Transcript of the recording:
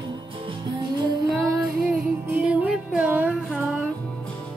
You with your heart.